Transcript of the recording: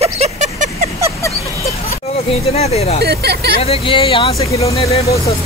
तो खींचना है तेरा। ये देखिए यहाँ से खिलौने ले, बहुत सस्ते।